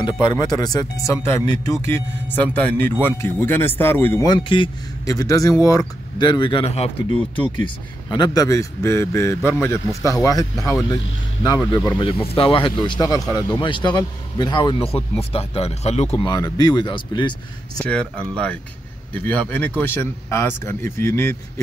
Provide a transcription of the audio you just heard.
The parameter reset sometimes need two key, sometimes need one key. We're gonna start with one key. If it doesn't work, then we're gonna have to do two keys. هنبدا ببرمجة مفتاح واحد، نحاول نعمل ببرمجة مفتاح واحد، لو اشتغل خلاص، لو ما اشتغل بنحاول نخط مفتاح تاني. خلوكم معنا. Be with us please. Share and like. If you have any question, ask, and if you need.